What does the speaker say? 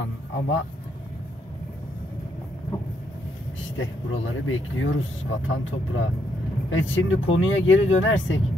Ama işte buraları bekliyoruz. Vatan toprağı. Evet, şimdi konuya geri dönersek.